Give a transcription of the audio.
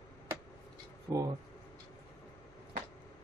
4.